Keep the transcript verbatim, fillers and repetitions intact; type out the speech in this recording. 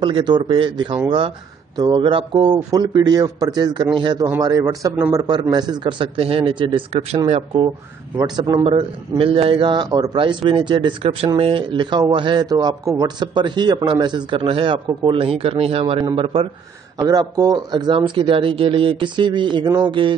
के तौर पे दिखाऊंगा। तो अगर आपको full P D F purchase करनी है तो हमारे व्हाट्सएप नंबर पर मैसेज कर सकते हैं। नीचे डिस्क्रिप्शन में आपको व्हाट्सएप नंबर मिल जाएगा और प्राइस भी नीचे डिस्क्रिप्शन में लिखा हुआ है। तो आपको व्हाट्सएप पर ही अपना मैसेज करना है, आपको कॉल नहीं करनी है हमारे नंबर पर। अगर आपको एग्ज़ाम्स की तैयारी के लिए किसी भी इग्नू के।